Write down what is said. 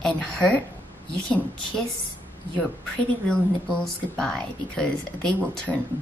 and hurt, you can kiss your pretty little nipples goodbye because they will turn